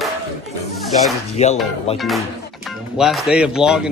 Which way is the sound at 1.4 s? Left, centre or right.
Left.